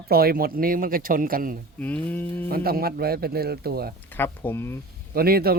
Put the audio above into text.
ปล่อยหมดนี้มันก็ชนกัน มันต้องมัดไว้เป็นแต่ละตัว ครับผม ตัวนี้ต้อง